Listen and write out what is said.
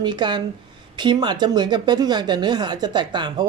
มีการพิมพ์อาจจะเหมือนกันเป๊ะทุกอย่างแต่เนื้อหาอาจจะแตกต่างเพราะ